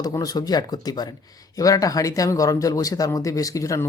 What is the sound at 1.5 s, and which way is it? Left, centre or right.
Speech, left.